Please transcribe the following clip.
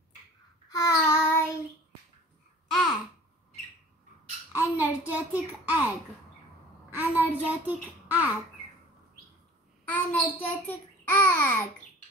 Hi. A. Energetic egg. Energetic egg. Energetic egg.